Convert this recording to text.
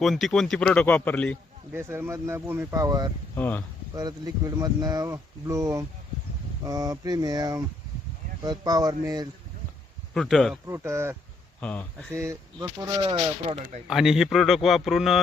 कोणती कोणती प्रोडक्ट वापरली? बेसळमधनं भूमी पॉवर, परत लिक्विडमधनं ब्लूम, प्रीमियम, परत पॉवर मिल, फ्रुटर. फ्रुटर, असे भरपूर प्रॉडक्ट आहेत. आणि ही प्रोडक्ट वापरून.